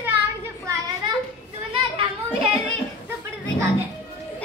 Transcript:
आग जब आया था तो ना डेमो भी ऐसे थप्पड़ दिखा के।